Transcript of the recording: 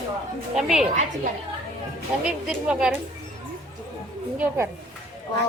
தம்பி, தம்பி, திரும்ப உட்காரு. இங்கே உட்காரு.